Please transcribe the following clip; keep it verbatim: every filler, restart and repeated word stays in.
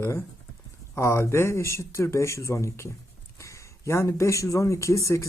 A B eşittir beş yüz on iki. Yani beş yüz on iki sekiz.